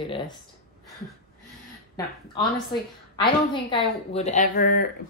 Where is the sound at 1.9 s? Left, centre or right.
Centre.